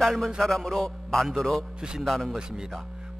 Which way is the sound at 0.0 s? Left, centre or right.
Centre.